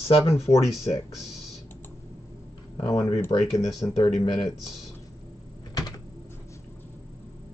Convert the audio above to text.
7:46. I want to be breaking this in 30 minutes.